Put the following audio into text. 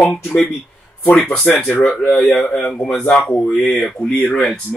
Mtu maybe 40% ya ngoma zako yeye kulie royalty.